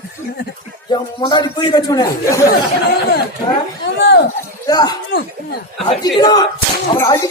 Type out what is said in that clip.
என் முன்னாடி போய் கச்சுனே. அடிக்கணும். அவரை.